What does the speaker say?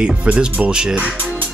For this bullshit.